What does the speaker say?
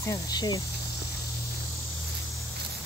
Here, I'll show you.